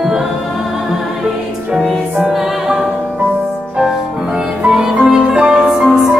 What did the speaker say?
White Christmas, with every Christmas.